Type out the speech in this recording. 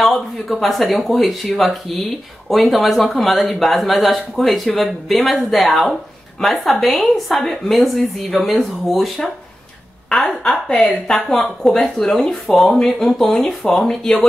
É óbvio que eu passaria um corretivo aqui, ou então mais uma camada de base, mas eu acho que o corretivo é bem mais ideal. Mas tá bem, sabe, menos visível, menos roxa. A pele tá com a cobertura uniforme, um tom uniforme, e eu